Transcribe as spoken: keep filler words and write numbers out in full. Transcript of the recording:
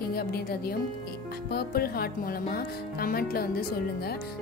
அப்படின்றதையும் purple heart மூலமாக கமெண்ட்டில் வந்து சொல்லுங்கள்.